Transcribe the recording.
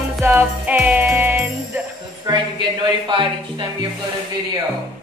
Thumbs up and subscribe to get notified each time we upload a video.